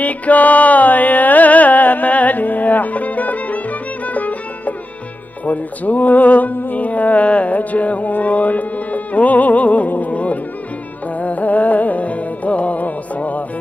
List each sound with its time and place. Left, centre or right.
0.0 s music: left